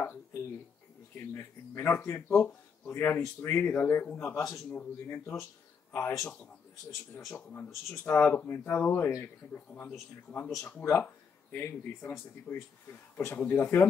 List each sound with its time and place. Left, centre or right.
0.0 s speech: left
7.3 s speech: left
12.5 s speech: centre
13.2 s speech: left